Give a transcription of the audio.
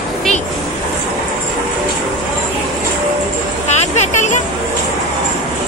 Card పెట్టాలిగా.